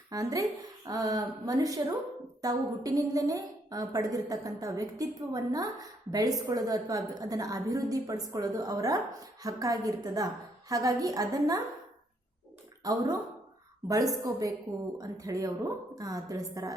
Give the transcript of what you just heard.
ಅಂದರೆ ಮನುಷ್ಯರು ತಾವು ಹುಟ್ಟಿನಿಂದಲೇ ಪಡೆದಿರ್ತಕ್ಕಂಥ ವ್ಯಕ್ತಿತ್ವವನ್ನು ಬೆಳೆಸ್ಕೊಳ್ಳೋದು ಅಥವಾ ಅದನ್ನು ಅಭಿವೃದ್ಧಿ ಪಡಿಸ್ಕೊಳ್ಳೋದು ಅವರ ಹಕ್ಕಾಗಿರ್ತದ. ಹಾಗಾಗಿ ಅದನ್ನು ಅವರು ಬಳಸ್ಕೋಬೇಕು ಅಂಥೇಳಿ ಅವರು ತಿಳಿಸ್ತಾರೆ.